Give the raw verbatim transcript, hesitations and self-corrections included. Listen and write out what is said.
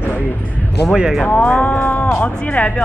所以冇乜嘢嘅。冇乜嘢嘅。哦，我知你喺邊。